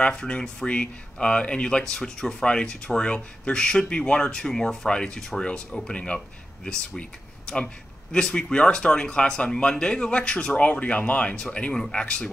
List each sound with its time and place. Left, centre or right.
0.0 s speech: left